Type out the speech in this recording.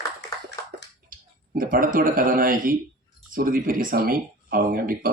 இந்த படத்தோட கதாநாயகி சுருதி பெரியசாமி, அவங்க பிக் பாஸ்.